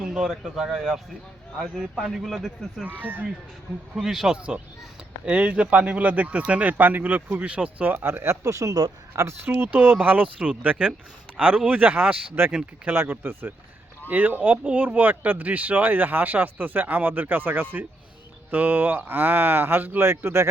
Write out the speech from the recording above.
সুন্দর একটা জায়গায় আসছি। আর যে পানিগুলো দেখতেছেন খুবই খুবই স্বচ্ছ। এই যে পানিগুলো দেখতেছেন, এই পানিগুলো খুবই স্বচ্ছ আর এত সুন্দর, আর স্রোতও ভালো স্রোত দেখেন। আর ওই যে হাঁস দেখেন কি খেলা করতেছে, এই অপূর্ব একটা দৃশ্য। এই যে হাঁস আসতেছে আমাদের কাছাকাছি। তো হাঁসগুলো একটু দেখা।